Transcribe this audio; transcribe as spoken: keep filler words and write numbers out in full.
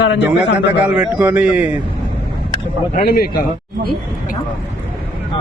దొంగ సంతకాలు పెట్టుకొని.